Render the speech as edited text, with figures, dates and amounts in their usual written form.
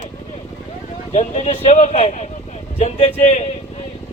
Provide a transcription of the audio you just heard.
जनतेचे सेवक आहेत, जनतेचे.